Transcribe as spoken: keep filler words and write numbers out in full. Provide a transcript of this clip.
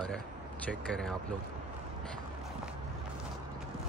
है, चेक करें आप लोग।